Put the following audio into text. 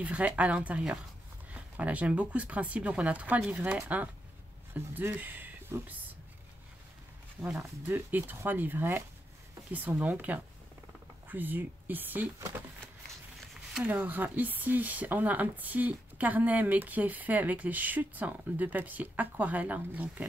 Livret à l'intérieur. Voilà, j'aime beaucoup ce principe. Donc on a trois livrets, 1, 2, oups, voilà, 2 et 3 livrets qui sont donc cousus ici. Alors ici, on a un petit carnet mais qui est fait avec les chutes de papier aquarelle. Donc